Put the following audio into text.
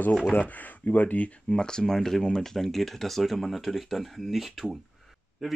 So oder über die maximalen Drehmomente dann geht. Das sollte man natürlich dann nicht tun. Ja, wie